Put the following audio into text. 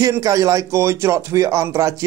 ធានការិយាល័យគយច្រកទ្វារអន្តរជាតិ។